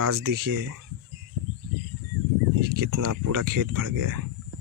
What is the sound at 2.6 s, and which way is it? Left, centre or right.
Speech, right.